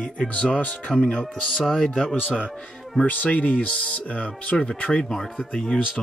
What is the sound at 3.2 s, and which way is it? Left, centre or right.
Speech, left.